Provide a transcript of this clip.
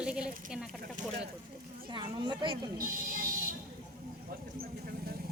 গেলে কেনাকাটাটা করবে করতে। সে আনন্দটাই তো নেই।